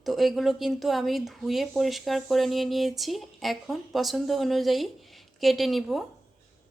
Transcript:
তো এগুলো কিন্তু আমি ধুয়ে পরিষ্কার করে নিয়ে নিয়েছি। এখন পছন্দ অনুযায়ী কেটে নিব।